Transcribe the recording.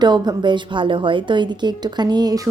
বেশ ভালো হয়। তো এইদিকে একটুখানি।